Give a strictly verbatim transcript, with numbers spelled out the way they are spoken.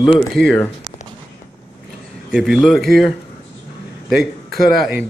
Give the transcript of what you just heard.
Look here, if you look here, they cut out and